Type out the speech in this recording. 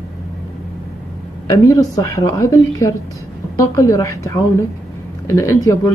أمير الصحراء، هذا الكرت الطاقة اللي راح تعاونك أن أنت يا برج.